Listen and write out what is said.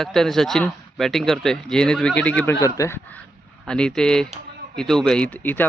लागतं आणि सचिन बॅटिंग करतोय, जेनित विकेट किपिंग करतोय आणि इथे उभे आहे. इथे.